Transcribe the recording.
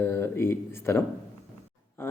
ഈ സ്ഥലം.